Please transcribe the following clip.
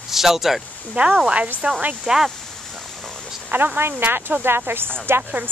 Sheltered. No, I just don't like death. No, I don't understand. I don't mind natural death or death from